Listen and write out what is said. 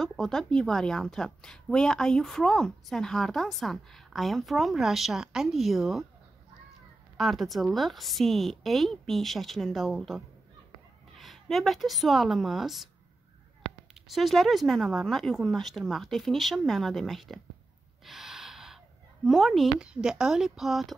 O da B variantı. Where are you from? Sən hardansan? I am from Russia. And you? Ardıcıllıq C, A, B şəklində oldu. Növbəti sualımız: sözləri öz mənalarına uyğunlaşdırmaq. Definition məna deməkdir. Morning, the early part.